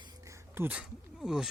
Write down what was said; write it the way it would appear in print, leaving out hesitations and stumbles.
Тут ось.